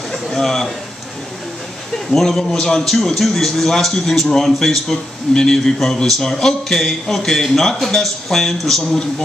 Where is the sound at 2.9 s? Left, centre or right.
Centre.